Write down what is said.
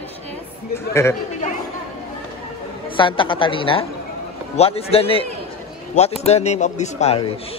Santa Catalina? What is the name of this parish?